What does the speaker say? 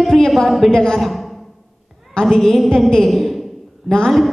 ప్రియ బిడ్డలారా, అది ఏంటంటే 4.